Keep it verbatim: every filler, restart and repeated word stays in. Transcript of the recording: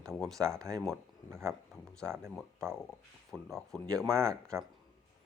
ทำความสะอาดให้หมดนะครับทำความสะอาดให้หมดเป่าฝุ่นออกฝุ่นเยอะมากครับ